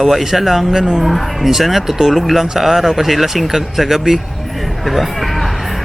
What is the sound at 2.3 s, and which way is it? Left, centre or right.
Speech, centre.